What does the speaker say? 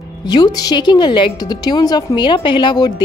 Youth shaking a leg to the tunes of Mera Pehla Vote.